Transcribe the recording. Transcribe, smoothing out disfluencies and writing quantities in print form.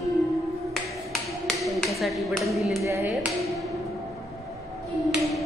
पंख्यासाठी button दिलेले आहेत.